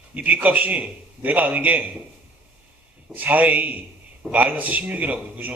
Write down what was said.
이 b 값이 내가 아는 게 4a 마이너스 16이라고요. 그죠?